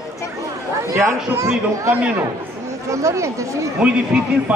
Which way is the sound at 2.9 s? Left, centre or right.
Right.